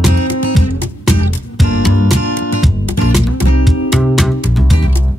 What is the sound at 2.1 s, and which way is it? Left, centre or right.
Music, left.